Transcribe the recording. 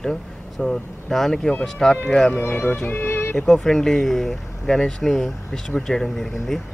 So దానికి ఒక స్టార్ట్గా మేము ఈరోజు ఎకో ఫ్రెండ్లీ గణేష్ని డిస్ట్రిబ్యూట్ చేయడం జరిగింది.